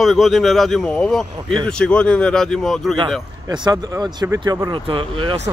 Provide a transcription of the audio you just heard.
Ove godine radimo ovo, iduće godine radimo drugi deo. E sad će biti obrnuto. Ja sam